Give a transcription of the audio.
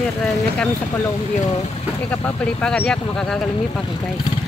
Nia kami sa Columbio. Kapabeli pa ka di aku makagaga lemipak, guys.